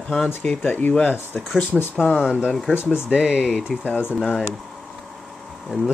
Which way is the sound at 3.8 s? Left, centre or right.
Left.